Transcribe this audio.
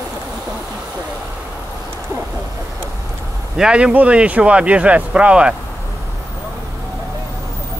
Я не буду ничего объезжать справа.